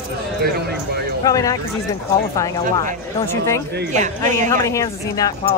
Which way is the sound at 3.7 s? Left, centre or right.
Right.